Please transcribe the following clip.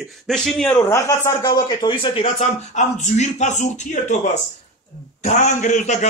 მეშინია რომ რაღაც არ გავაკეთო ისეთი, რაც ამ ძვირფას ურთიერთობას დაანგრევს და.